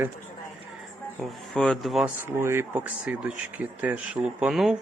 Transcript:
В два слої епоксидочки теж лупанув.